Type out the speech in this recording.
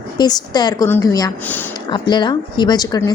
Paste तयार करून घेऊया. आपल्याला ही भाजी करण्यासाठी.